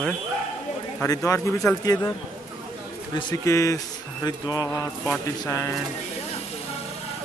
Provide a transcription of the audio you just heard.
है। हरिद्वार की भी चलती है इधर, ऋषिकेश, हरिद्वार, पार्टी सैंड।